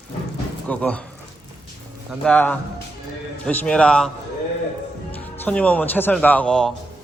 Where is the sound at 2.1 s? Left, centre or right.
Centre.